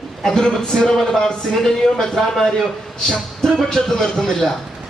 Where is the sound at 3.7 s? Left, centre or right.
Centre.